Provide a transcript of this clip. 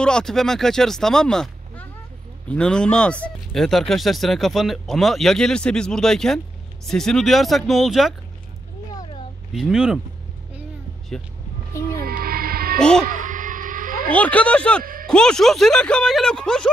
Atıp hemen kaçarız, tamam mı? İnanılmaz. Evet arkadaşlar, Siren Kafa'nın ama ya gelirse biz buradayken sesini duyarsak ne olacak? Bilmiyorum. Bilmiyorum. Bilmiyorum. Bilmiyorum. Oh! Arkadaşlar koşun, Siren Kafa geliyor, koşun.